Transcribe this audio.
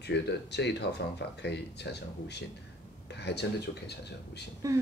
觉得这一套方法可以产生互信，它还真的就可以产生互信。